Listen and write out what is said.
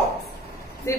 C'est